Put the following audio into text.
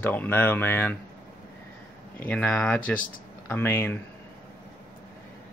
Don't know, man. You know, I mean,